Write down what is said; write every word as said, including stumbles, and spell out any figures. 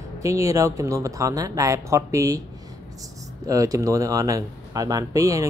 អញ្ចឹងយើងរកចំនួនបឋមណាដែលផុតពីចំនួនទាំងអស់ហ្នឹងឲ្យបានពីរហើយ។